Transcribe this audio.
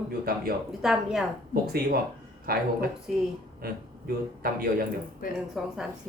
อยู่ต่ำเอียว อยู่ตามเดียว 64พร้อมขายหกนะ 64 เอออยู่ต่ำเอียวอย่างเดียว หนึ่งสองสามส